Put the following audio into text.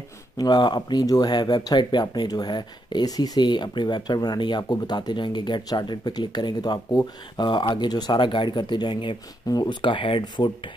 अपनी जो है वेबसाइट पे आपने जो है इसी से अपनी वेबसाइट बनानी है, आपको बताते जाएंगे। गेट स्टार्टेड पे क्लिक करेंगे तो आपको आगे जो सारा गाइड करते जाएंगे, उसका हेड फुट।